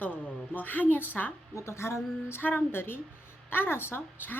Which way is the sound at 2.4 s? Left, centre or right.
Left.